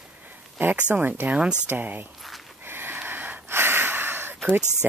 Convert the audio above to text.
Excellent downstay. Good.